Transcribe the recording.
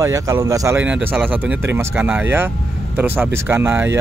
Ya, kalau nggak salah ini ada salah satunya Trimas Kanaya, terus habis Kanaya